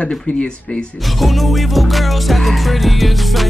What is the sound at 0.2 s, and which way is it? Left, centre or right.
Speech, left.